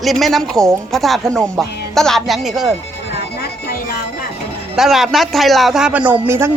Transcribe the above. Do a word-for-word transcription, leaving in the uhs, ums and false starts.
ริมแม่น้ำโขงพระธาตุพนมบ่ตลาดหยังนี่เขาเอิ้น ตลาดนัดไทยลาวท่าพนม ตลาดนัดไทยลาวท่าพนมมีทั้ง